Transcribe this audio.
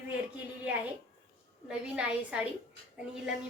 Wear केलेली आहे, नवीन आहे साडी आणि हिला मी.